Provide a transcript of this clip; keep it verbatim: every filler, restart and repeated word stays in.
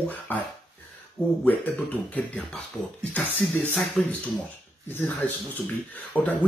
are who were able to get their passport. It's as if the excitement is too much. Is it how it's supposed to be? Or that.